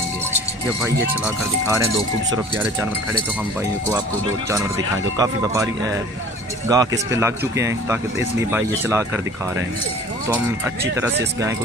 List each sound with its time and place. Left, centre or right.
0.7 s speech: centre
4.5 s speech: centre
10.2 s speech: centre